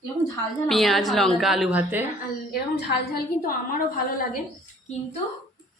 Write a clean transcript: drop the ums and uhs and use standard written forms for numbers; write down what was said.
এরকম ঝাল ঝাল পেঁয়াজ লঙ্কা আলু ভাতে। এরকম ঝাল ঝাল কিন্তু আমারও ভালো লাগে, কিন্তু।